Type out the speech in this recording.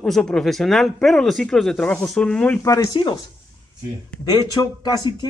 Uso profesional, pero los ciclos de trabajo son muy parecidos. Sí. De hecho, casi tienen.